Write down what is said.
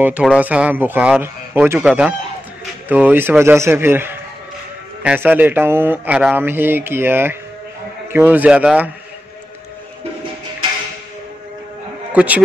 थोड़ा सा बुखार हो चुका था, तो इस वजह से फिर ऐसा लेटा हूँ, आराम ही किया है, क्यों ज़्यादा कुछ भी।